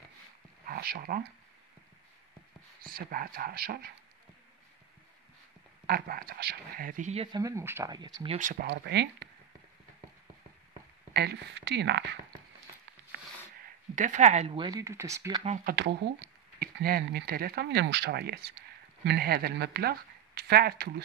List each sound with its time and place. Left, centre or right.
0.7 s speech: right
2.8 s speech: right
5.9 s speech: right
7.4 s speech: centre
8.4 s speech: right
11.1 s speech: right
13.9 s speech: right; by 15.4 s centre
15.4 s speech: right
15.7 s speech: right